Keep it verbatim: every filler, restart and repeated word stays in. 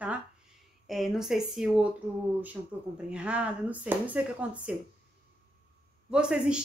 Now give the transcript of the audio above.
tá? É, não sei se o outro shampoo eu comprei errado, não sei, não sei o que aconteceu. Vocês